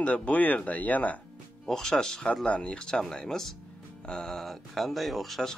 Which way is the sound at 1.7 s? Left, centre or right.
Centre.